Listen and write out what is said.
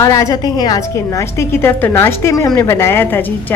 और आ जाते हैं आज के नाश्ते की तरफ। तो नाश्ते में हमने बनाया था जी।